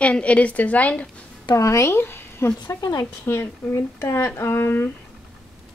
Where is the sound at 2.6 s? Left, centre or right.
Left.